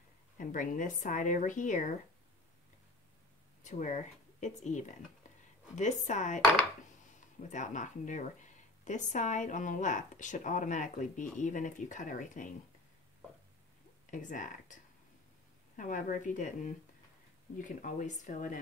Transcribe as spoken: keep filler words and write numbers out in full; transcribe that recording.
And bring this side over here to where it's even. This side, oh, without knocking it over, this side on the left should automatically be even if you cut everything exact. However, if you didn't, you can always fill it in.